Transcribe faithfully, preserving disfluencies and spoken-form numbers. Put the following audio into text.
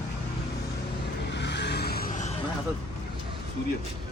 नाही, असं सूर्य.